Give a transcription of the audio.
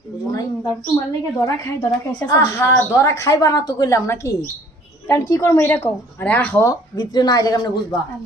বুঝো নাই? তারপর তোমার লেগে ধরা খাই, ধরা খাই শেষ। আহা, ধরা খাইবা না তো কইলাম নাকি? কারণ কি করবো এরকম? আরে আহ, ভিতরে না এলে কেমনে বুঝবা?